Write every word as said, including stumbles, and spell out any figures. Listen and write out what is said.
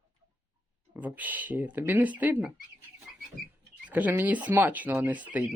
Вообще, тобі не стыдно? Скажи, мені смачно, а не стыдно.